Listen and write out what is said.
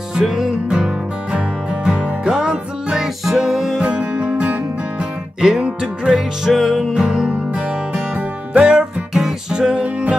Consolation, integration, verification.